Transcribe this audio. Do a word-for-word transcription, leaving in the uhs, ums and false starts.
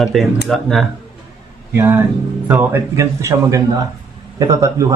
Natin, wala na. Yan. So, et, ganito siya maganda. Ito, tatluhan.